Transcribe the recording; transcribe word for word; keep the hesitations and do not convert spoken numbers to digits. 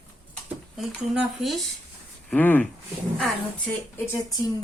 এই tuna fish. হুম। আর হচ্ছে এটা চিং।